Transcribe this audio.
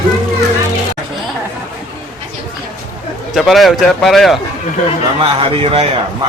Ucapan raya, ucapan raya. Selamat Hari Raya.